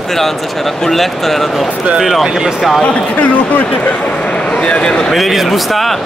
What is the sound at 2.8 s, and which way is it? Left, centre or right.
Speech, left.